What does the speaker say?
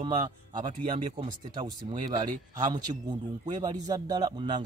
Abatuyambyeko mu State House mwebale. Hamu Kiggundu nkwebaliza ddala munnange.